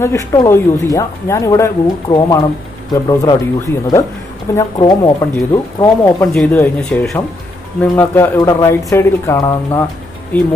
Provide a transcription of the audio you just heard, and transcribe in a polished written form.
നിങ്ങൾക്ക് ഇഷ്ടമുള്ളത് യൂസ് ചെയ്യാം. ഞാനിവിടെ ഗൂഗിൾ ക്രോമാണ് വെബ് ബ്രൗസറായിട്ട് യൂസ് ചെയ്യുന്നത്. അപ്പോൾ ഞാൻ ക്രോം ഓപ്പൺ ചെയ്തു. ക്രോം ഓപ്പൺ ചെയ്ത് കഴിഞ്ഞ ശേഷം നിങ്ങൾക്ക് ഇവിടെ റൈറ്റ് സൈഡിൽ കാണുന്ന ഈ